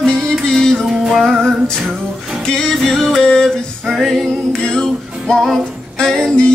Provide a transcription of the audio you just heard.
Me be the one to give you everything you want and need.